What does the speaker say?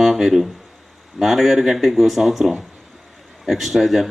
మీరు నాన్నగారి కంటే ఇంకో సంవత్సరం ఎక్స్ట్రా జన్మ.